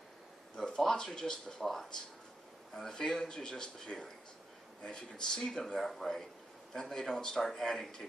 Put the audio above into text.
The thoughts are just the thoughts, and the feelings are just the feelings. And if you can see them that way, then they don't start adding to